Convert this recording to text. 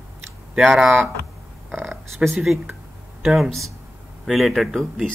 There are specific terms related to this.